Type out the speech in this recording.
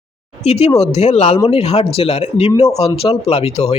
ইতিমধ্যে লালমনিরহাট জেলার নিম্ন অঞ্চল প্লাবিত হয়ে।